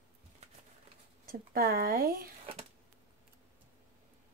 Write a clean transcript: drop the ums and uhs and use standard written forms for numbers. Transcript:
To buy.